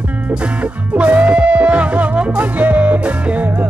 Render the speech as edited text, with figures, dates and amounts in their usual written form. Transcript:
Oh, yeah.